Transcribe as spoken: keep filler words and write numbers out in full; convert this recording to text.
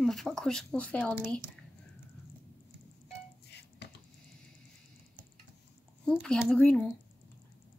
My parkour skills failed me. Oop, we have the green wool.